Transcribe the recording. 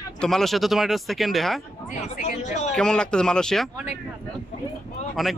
তো মালয়েশিয়া তো তোমার এটা সেকেন্ড ডে, হ্যাঁ? জি, সেকেন্ড ডে। কেমন লাগতেছে মালয়েশিয়া? অনেক ভালো। অনেক।